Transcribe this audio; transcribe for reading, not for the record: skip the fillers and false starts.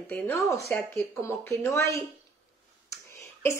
¿No? O sea que como que no hay esa